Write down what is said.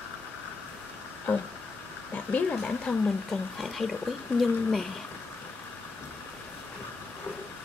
Bạn biết là bản thân mình cần phải thay đổi, nhưng mà.